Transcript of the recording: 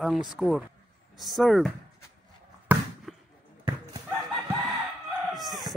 Ang score. Serve.